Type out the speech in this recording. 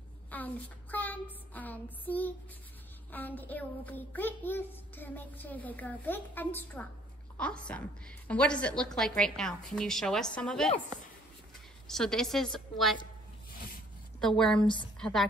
And plants and seeds, and it will be great use to make sure they grow big and strong. Awesome. And what does it look like right now? Can you show us some of it? Yes. So this is what the worms have